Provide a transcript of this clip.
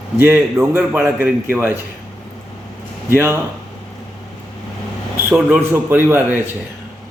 જે ડોંગરપાડા કરીને કહેવાય છે, જ્યાં 100-150 પરિવાર રહે છે.